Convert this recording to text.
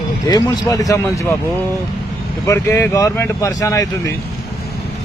ఏ మున్సిపాలిటీకి సంబంధించి బాబు? ఇప్పటికే గవర్నమెంట్ పరిశాన్ అవుతుంది.